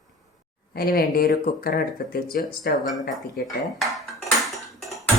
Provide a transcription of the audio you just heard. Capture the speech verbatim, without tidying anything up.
അതിന് വേണ്ടി ഒരു കുക്കർ അടുപ്പത്ത് വെച്ച് സ്റ്റവ് ഒന്ന് കത്തിക്കട്ടെ.